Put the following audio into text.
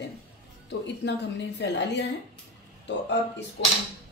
तो इतना हमने फैला लिया है। तो अब इसको हम